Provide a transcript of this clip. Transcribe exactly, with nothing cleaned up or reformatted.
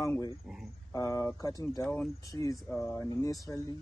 Uh, cutting down trees uh, unnecessarily.